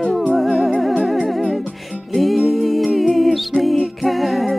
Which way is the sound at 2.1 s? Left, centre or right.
Centre.